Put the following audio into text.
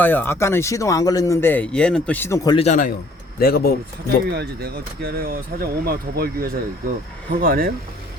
아까는 시동 안 걸렸는데 얘는 또 시동 걸리잖아요. 내가 뭐 사장님이 알지 내가 어떻게 알아요. 사장 5만 원 더 벌기 위해서 이거 한 거 아니에요?